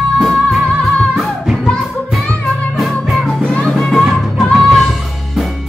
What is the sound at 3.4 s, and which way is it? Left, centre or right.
Music, left.